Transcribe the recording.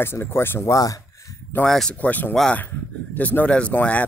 Asking the question why. Don't ask the question why. Just know that it's going to happen.